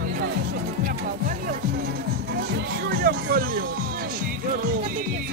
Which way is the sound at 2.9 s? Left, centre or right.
Right.